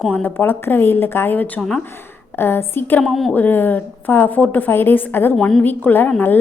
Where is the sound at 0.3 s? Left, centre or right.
Left.